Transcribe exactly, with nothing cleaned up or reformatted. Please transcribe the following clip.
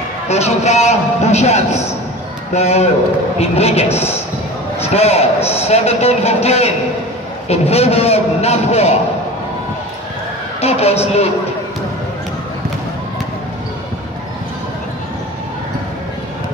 Pushing foul, two shots for Enriquez. Score seventeen fifteen in favor of NAFCO. Two points lead.